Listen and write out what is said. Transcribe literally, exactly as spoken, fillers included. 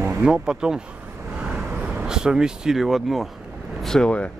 Но потом совместили в одно целое.